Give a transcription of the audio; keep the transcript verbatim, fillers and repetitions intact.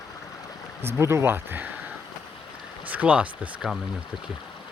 Збудувати. Скласти з каменю такі.